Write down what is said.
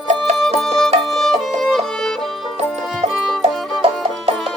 (no speech)